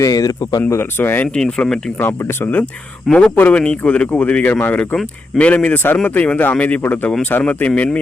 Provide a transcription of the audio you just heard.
எதிர்ப்பு பண்புகள், so anti inflammatory properties வந்து முகப்பருவை நீக்குவதற்கு உதவிகரமாக இருக்கும். மேலும் இது சருமத்தை வந்து அமைதிப்படுத்தவும் சருமத்தை மென்மை.